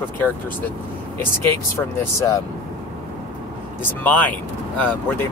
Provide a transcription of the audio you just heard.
Of characters that escapes from this mine where they